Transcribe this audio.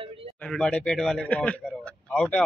बड़े पेट वाले को आउट करो, आउट है।